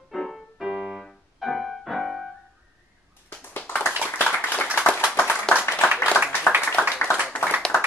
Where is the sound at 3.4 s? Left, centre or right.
Left.